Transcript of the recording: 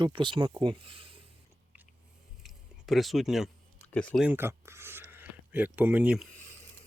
Що по смаку? Присутня кислинка, як по мені.